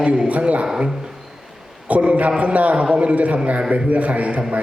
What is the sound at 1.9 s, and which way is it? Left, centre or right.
A man's voice, right.